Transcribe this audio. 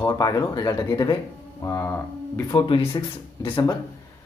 খবর পাওয়া গেল, রেজাল্টটা দিয়ে দেবে বিফোর 26 ডিসেম্বর।